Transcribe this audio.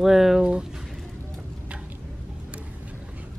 Blue.